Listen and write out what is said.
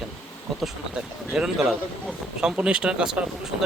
কত সুন্দর দেখেন, মেরুন কালার, সম্পূর্ণ স্টোনের কাজ করা, খুবই সুন্দর।